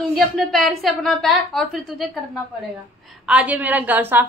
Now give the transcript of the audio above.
दूंगी अपने पैर से अपना पैर, और फिर तुझे करना पड़ेगा। आज ये मेरा घर साफ।